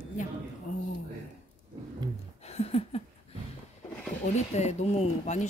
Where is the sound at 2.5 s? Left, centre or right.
Left.